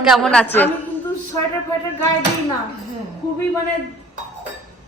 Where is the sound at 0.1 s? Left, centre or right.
Centre.